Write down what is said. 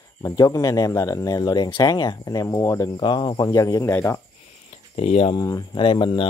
Mình chốt với mấy anh em là loại đèn sáng nha, anh em mua đừng có phân vân vấn đề đó. Thì ở đây mình.